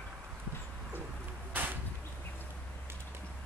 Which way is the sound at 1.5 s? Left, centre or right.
Right.